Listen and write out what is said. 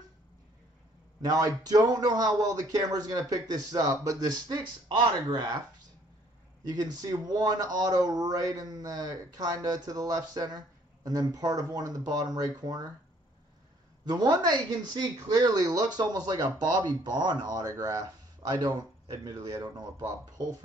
Now, I don't know how well the camera is going to pick this up, but the stick's autographed. You can see one auto right in the kind of to the left center, and then part of one in the bottom right corner. The one that you can see clearly looks almost like a Bobby Baun autograph. Admittedly, I don't know what Bob Pulford